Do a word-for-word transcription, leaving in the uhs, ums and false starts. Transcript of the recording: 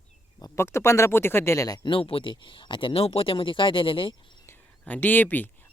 फक्त पंधरा पोते खत दिलेलं आहे, नऊ पोते. आणि त्या नऊ पोत्यामध्ये काय दिलेलं आहे? D A P.